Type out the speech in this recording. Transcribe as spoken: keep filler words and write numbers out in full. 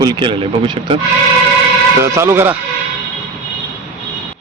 फुल केलेलं आहे, बघू शकता. तर चालू करा.